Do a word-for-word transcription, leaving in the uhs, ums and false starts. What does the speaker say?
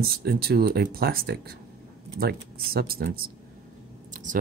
Into a plastic like substance. So.